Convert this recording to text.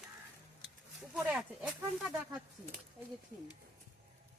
উপরে আছে, এখানটা দেখাচ্ছি, এই যে সিম।